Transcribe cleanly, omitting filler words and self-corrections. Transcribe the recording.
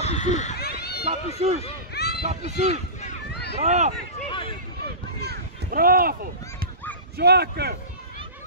Capul sus! Capul sus! Capul sus! Bravo! Bravo! Joacă!